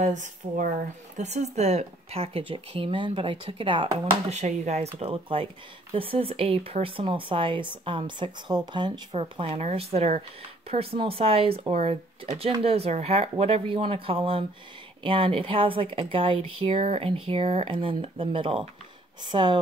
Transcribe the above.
Was for, this is the package it came in, but I took it out. I wanted to show you guys what it looked like. This is a personal size 6-hole punch for planners that are personal size or agendas or whatever you want to call them. And it has like a guide here and here and then the middle. So